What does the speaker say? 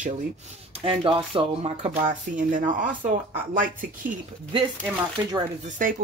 Chili, and also my kielbasa. And then I also like to keep this in my refrigerator as a staple.